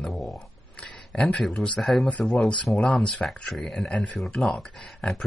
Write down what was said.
The war. Enfield was the home of the Royal Small Arms Factory in Enfield Lock and